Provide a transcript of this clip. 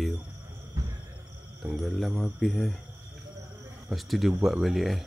Tenggelam habis eh. Lepas tu dia buat balik eh.